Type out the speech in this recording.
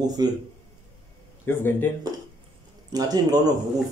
Ufile. Ivuke ntini? Ngathi ngcono vuka.